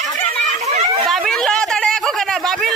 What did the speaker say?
ᱵᱟᱵᱤᱱ ᱞᱚ ᱫᱟᱲᱮᱭᱟᱠᱚ ᱠᱟᱱᱟ, ᱵᱟᱵᱤᱱ।